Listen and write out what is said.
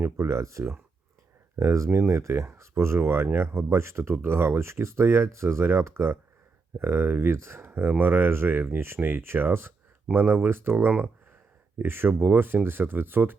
Маніпуляцію. Змінити споживання. От бачите, тут галочки стоять. Це зарядка від мережі в нічний час у мене виставлено. І щоб було 70%